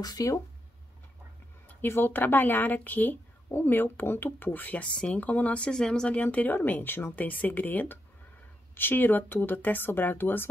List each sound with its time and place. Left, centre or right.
0.0 s speech: left
1.7 s speech: left
5.7 s speech: centre
6.0 s speech: left